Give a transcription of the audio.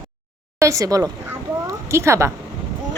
হয়েছে বলো, কি খাবা?